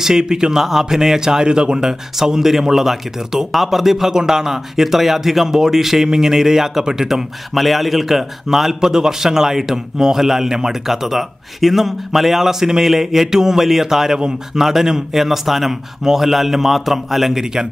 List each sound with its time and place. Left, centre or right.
0.0 s a man's voice: right
0.6 s speech: centre
4.1 s a man's voice: centre
7.5 s a man's voice: centre